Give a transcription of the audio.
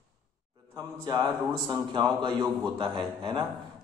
प्रथम चार ऋण संख्याओं का योग होता है, है ना।